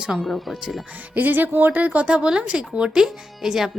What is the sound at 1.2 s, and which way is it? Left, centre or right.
Speech, right.